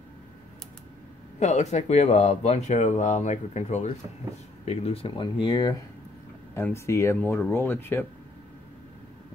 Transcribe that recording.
Well, it looks like we have a bunch of microcontrollers. This big Lucent one here, MCM Motorola chip.